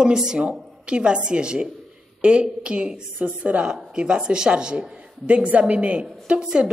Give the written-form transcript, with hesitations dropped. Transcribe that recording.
Commission qui va siéger et qui va se charger d'examiner toutes ces.